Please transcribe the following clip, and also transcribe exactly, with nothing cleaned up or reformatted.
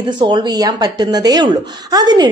ഇത് സോൾവ് ചെയ്യാൻ പറ്റുന്നതേ ഉള്ളൂ. അതിന്.